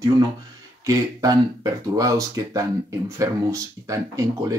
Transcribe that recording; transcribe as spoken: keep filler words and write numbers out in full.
Qué tan perturbados, qué tan enfermos y tan encolerizados.